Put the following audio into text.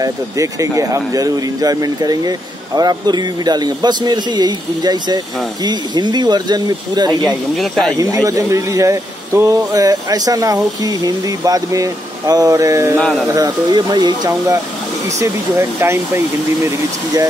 है तो देखेंगे हम जरूर, इंजॉयमेंट करेंगे और आपको रिव्यू भी डालेंगे। बस मेरे से यही गुंजाइश है कि हिंदी वर्जन में पूरा मुझे लगता है हिंदी वर्जन में रिलीज है तो ऐसा ना हो कि हिंदी बाद में और ना, तो ये मैं यही चाहूँगा कि इसे भी जो है टाइम पर ही हिंदी में रिलीज की जाए।